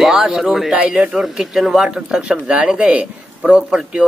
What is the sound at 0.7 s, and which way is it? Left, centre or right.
Speech, right.